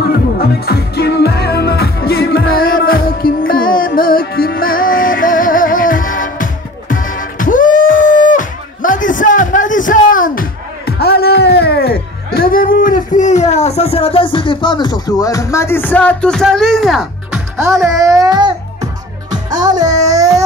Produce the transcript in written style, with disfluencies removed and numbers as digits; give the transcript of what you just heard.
Avec ceux qui m'aiment, qui m'aiment, qui m'aiment, qui m'aiment. Ouh, Madison, Madison. Allez, levez-vous les filles. Ça c'est la danse des femmes surtout. Hein. Madison, tous en ligne. Allez, allez.